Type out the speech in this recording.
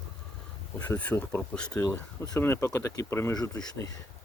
Ось оцю пропустили. Оце в мене поки такий промежуточний.